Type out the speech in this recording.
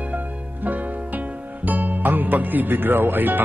Ang pag-ibig raw ay